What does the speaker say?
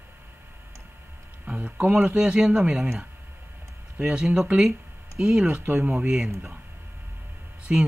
¿Cómo lo estoy haciendo? Mira, mira. Estoy haciendo clic y lo estoy moviendo sin